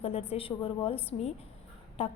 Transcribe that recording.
कलरचे sugar balls मी टाकून.